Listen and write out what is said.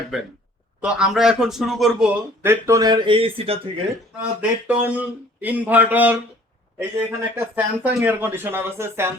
রাখবেন। তো আমরা এখন শুরু করব 1.5 টনের এই এসিটা থেকে। 1.5 টন ইনভার্টার, এই যে এখানে একটা Samsung air conditioner আছে।